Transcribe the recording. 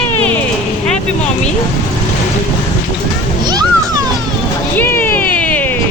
Happy mommy.